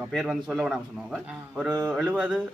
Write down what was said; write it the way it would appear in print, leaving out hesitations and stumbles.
பேர் வந்து சொல்ல வேணாம்னு சொன்னவங்க. ஒரு 70